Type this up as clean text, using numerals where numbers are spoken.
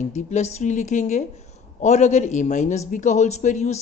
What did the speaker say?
90 plus 3 लिखेंगे। और अगर a minus B का whole square use